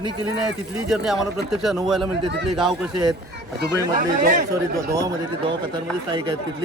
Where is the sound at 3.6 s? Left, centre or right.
Right.